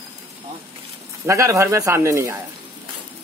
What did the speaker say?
नगर भर में सामने नहीं आया।